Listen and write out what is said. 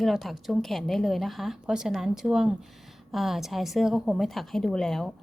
เราถักช่วงแขนได้เลยนะคะ เพราะฉะนั้นช่วง ชายเสื้อก็คงไม่ถักให้ดูแล้ว